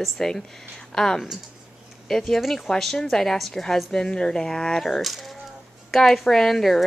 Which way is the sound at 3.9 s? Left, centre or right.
Centre.